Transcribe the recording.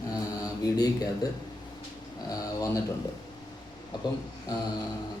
വീഡിയോയ്ക്കകത്ത് വന്നിട്ടുണ്ട്. അപ്പം.